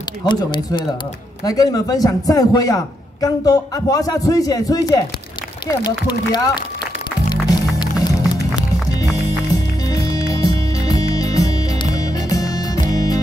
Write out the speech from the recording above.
好久没吹了啊，来跟你们分享再会啊，港都阿婆仔吹者吹者，见无困去啊。